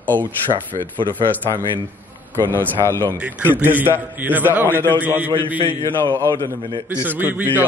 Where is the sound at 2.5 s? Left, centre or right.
Left.